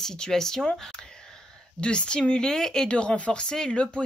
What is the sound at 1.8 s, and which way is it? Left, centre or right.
Speech, left.